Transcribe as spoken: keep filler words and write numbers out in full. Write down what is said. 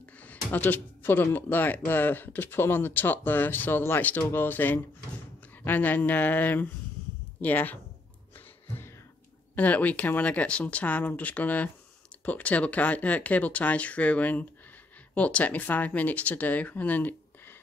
I'll just put them like there, just put them on the top there so the light still goes in. And then, um, yeah. And then at weekend when I get some time, I'm just gonna put cable, uh, cable ties through, and won't take me five minutes to do. And then